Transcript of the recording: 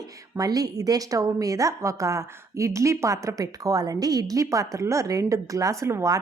మళ్ళీ ఇదే స్టవ్ మీద ఒక ఇడ్లీ పాత్ర పెట్టుకోవాలండి. ఇడ్లీ పాత్రలో 2 గ్లాసులు వాటర్.